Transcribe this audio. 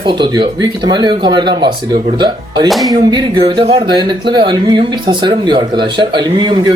Foto diyor. Büyük ihtimalle ön kameradan bahsediyor burada. Alüminyum bir gövde var, dayanıklı ve alüminyum bir tasarım diyor arkadaşlar. Alüminyum gövde.